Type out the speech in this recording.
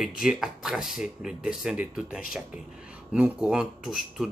Dieu a tracé le destin de tout un chacun. Nous courons tous tout.